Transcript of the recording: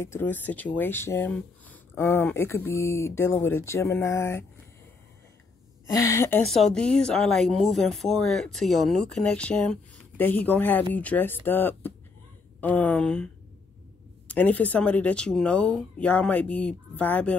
Through a situation. It could be dealing with a Gemini. And so these are like moving forward to your new connection that he gonna have you dressed up. And if it's somebody that you know, y'all might be vibing.